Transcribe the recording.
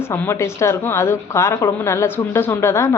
செம்ம டேஸ்ட்டாக இருக்கும். அதுவும் காரக்குழம்பு நல்லா சுண்ட சுண்ட தான்.